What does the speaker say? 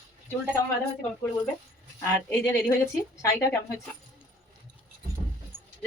চুলটা কেমন বাঁধা হয়েছে কমেন্ট করে বলবে। আর এই যে রেডি হয়ে গেছি, শাড়িটা কেমন হয়েছে?